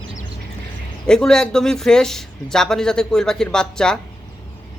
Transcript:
এগুলো একদমই ফ্রেশ জাপানি জাতের কোয়েল পাখির বাচ্চা।